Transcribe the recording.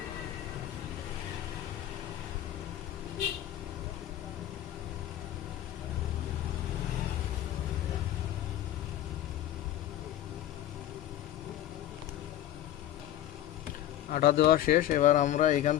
আঠা দেওয়া শেষ। এবার আমরা এখান